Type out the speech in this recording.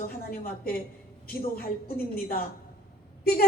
하나님 앞에 기도할 뿐입니다. 그러니까.